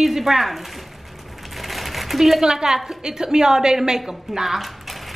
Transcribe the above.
Easy brownies. Be looking like it took me all day to make them. Nah.